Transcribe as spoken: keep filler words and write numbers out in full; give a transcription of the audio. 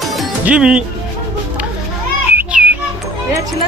Jimmy.